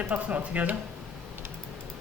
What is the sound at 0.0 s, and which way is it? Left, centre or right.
Speech, right.